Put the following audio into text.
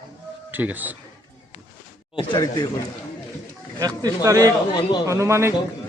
ঠিক আছে। 31 তারিখ আনুমানিক।